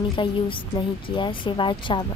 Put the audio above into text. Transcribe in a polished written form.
का यूज़ नहीं किया है सिवाय चावल।